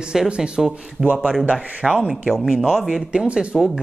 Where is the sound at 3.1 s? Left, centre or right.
Right.